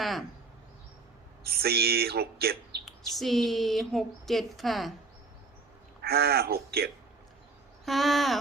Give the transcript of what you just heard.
467 467ค่ะ 567 5